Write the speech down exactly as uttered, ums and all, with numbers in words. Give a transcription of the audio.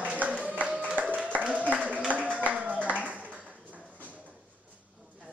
Looking beautiful, Mama.